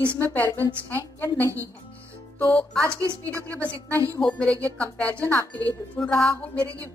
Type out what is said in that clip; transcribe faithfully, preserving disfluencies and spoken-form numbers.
इसमें पैराबेंस हैं या नहीं है। तो आज के इस वीडियो के लिए बस इतना ही। होप मेरा ये कंपैरिजन आपके लिए हेल्पफुल रहा हो। मेरे ये।